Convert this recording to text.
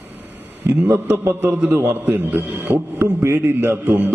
ഇന്നത്തെ പത്രത്തിൽ വാർത്തയുണ്ട്, ഒട്ടും പേടിയില്ലാത്തതുകൊണ്ട്.